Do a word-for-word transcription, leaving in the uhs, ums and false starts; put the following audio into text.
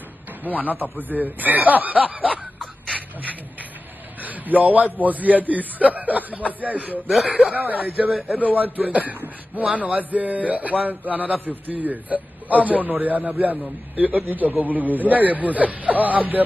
Mụnwa nọtọpụzie. Your wife must hear this. She must hear it o. Now I ejebe ebe one twenty, mụnwa anọwazie one another fifteen years. Ọ mụ nụrụ ya na bịa nọ m. Oge ịchọkọ bụrụ gị ụzọ. Nye ya ebu ụzọ. Oh, I'm the.